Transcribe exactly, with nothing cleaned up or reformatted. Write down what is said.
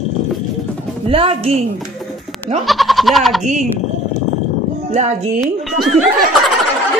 Laging. No? Laging. Laging.